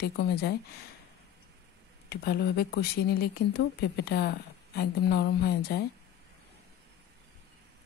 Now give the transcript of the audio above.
কমে যায়। একটু ভালোভাবে কষিয়ে নিলে কিন্তু পেঁপেটা একদম নরম হয়ে যায়।